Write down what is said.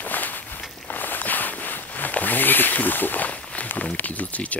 この上で切るとテフロン傷ついちゃ